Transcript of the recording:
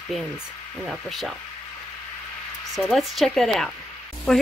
Bins in the upper shelf. So let's check that out. Well,